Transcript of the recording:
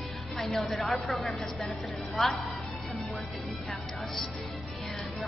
I know that our program has benefited a lot from the work that UPAC does, and we're